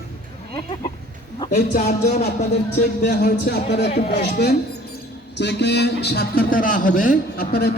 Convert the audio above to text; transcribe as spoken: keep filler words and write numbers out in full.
এই চারজন আপনাদের চেক দেওয়া হয়েছে, আপনারা একটু বসবেন, চেকে স্বাক্ষর করা হবে, আপনারা।